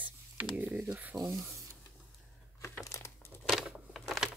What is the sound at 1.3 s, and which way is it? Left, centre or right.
Speech, right.